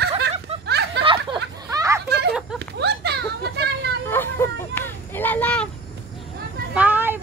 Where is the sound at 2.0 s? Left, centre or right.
Right.